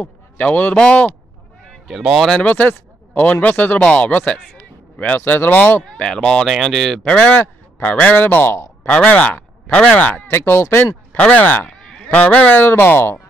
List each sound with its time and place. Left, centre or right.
0.4 s speech: left
1.9 s speech: centre
2.3 s speech: left; by 7.2 s centre
7.2 s speech: centre
8.8 s speech: centre
10.3 s speech: left
11.1 s speech: centre
11.8 s honk: centre
12.1 s speech: centre; by 13.2 s left